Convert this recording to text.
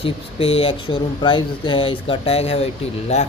पे ex showroom price है, इसका टैग है 80 लाख।